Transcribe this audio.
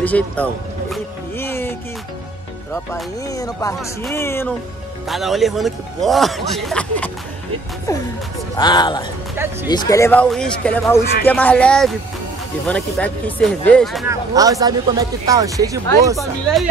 Jeitão. Aquele pique, tropa indo, partindo, cada um levando o que pode. Fala. Eles querem levar o uísque, quer levar o uísque que é mais leve. Levando aqui perto que cerveja. Ah, sabe como é que tá, cheio de bolsa.